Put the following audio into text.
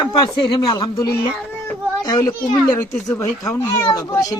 পারছে এরমই আলহামদুলিল্লাহ। তাহলে কুমিল্লার ঐতিহ্যবাহী খাউন মোগনা বরিশাল।